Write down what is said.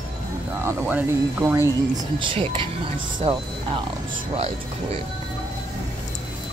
I'm going to one of these greens and check myself out right quick.